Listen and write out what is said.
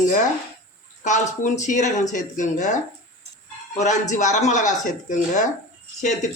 1/4 spoon சீரகம் சேர்த்துக்கோங்க. ஒரு 5 வரமிளகா சேர்த்துக்கோங்க. சேர்த்துட்டு.